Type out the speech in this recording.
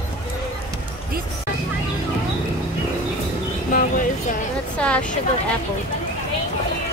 This Ma, what is that? That's a sugar apple.